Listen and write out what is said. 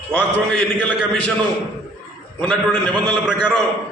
వాస్తవంగా ఎన్నికల కమిషను ఉన్నటువంటి నిబంధనల ప్రకారం.